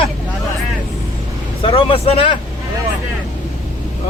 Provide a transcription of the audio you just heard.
सर्व मस्त ना?